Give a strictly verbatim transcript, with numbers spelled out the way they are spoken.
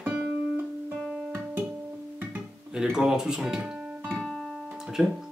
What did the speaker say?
Et les cordes en dessous sont mutées. Ok?